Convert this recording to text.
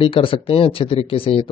कर सकते हैं अच्छे तरीके से। तो।